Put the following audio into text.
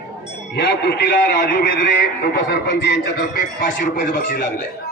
ह्या कुस्तीला राजू बेदरे उपसरपंच यांच्यातर्फे 500 रुपयाचं बक्षीस लागलंय.